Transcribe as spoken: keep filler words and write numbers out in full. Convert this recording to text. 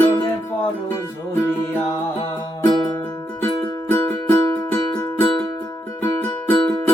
পর ঝরিয়া।